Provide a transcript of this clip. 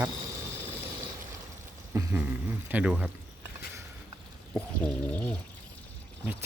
ครับ ให้ดูครับ โอ้โห ไม่